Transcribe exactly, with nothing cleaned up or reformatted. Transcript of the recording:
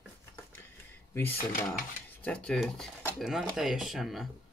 Viszed a tetőt, de nem teljesen, mert.